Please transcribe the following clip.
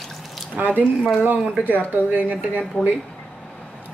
ആദ്യം വെള്ളം അങ്ങോട്ട് ചേർത്തത് കഴിഞ്ഞിട്ട് ഞാൻ പുളി.